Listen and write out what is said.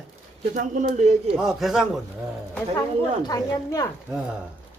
괴산군을 넣어야지. 아, 괴산군. 예. 괴산군 강현면. 예.